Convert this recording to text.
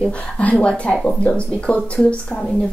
And what type of blooms, because tulips come in a